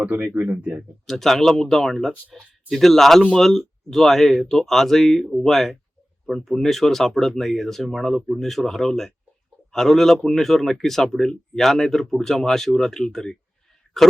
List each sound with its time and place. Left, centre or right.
0.0 s speech: right
1.0 s speech: centre